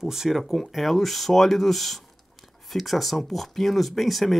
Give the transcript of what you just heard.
Pulseira com elos sólidos, fixação por pinos, bem semelhante.